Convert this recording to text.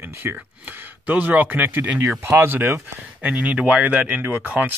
And here. Those are all connected into your positive, and you need to wire that into a constant.